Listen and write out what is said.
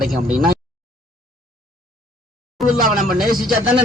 கிடைக்கும் அப்படின்னா ரசூலுல்லாஹ்வை நம்ம நேசிச்சா தானே.